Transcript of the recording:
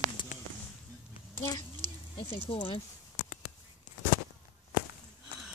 Yeah. Nice and cool, huh?